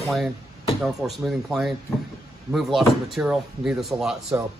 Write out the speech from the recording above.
Plane, Stonefloor smoothing plane. Move lots of material, need this a lot. So